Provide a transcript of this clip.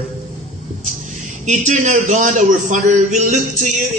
Eternal God, our Father, we look to you.